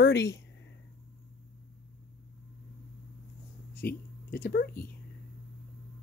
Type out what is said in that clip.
Birdie. See, it's a birdie.